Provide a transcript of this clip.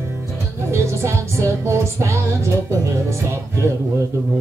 His sign said more spines up ahead. I stopped dead with the road.